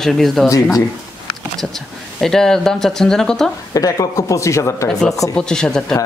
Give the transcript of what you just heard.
বীজ দেওয়া আছে না? জি। আচ্ছা আচ্ছা, এটার দাম চাচ্ছেন যেন কত? এটা 1,25,000 টাকা। 1,25,000 টাকা।